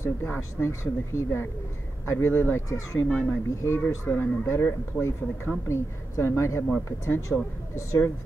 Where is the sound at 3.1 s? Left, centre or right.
Centre.